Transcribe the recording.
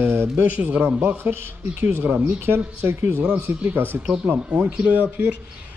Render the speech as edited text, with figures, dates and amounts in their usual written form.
500 gram bakır, 200 gram nikel, 800 gram sitrik asit, toplam 10 kilo yapıyor.